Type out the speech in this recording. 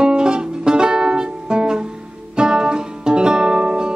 (no speech)